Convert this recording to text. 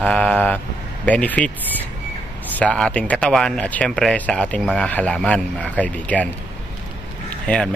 Benefits sa ating katawan at syempre sa ating mga halaman, mga kaibigan. Ayan.